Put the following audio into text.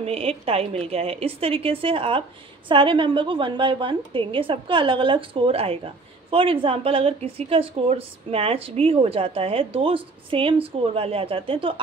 हमें एक टाई मिल गया है। इस तरीके से आप सारे मेंबर को one by one देंगे, सबका अलग अलग स्कोर आएगा। फॉर एग्जांपल अगर किसी का स्कोर मैच भी हो जाता है, दो सेम स्कोर वाले आ जाते हैं, तो।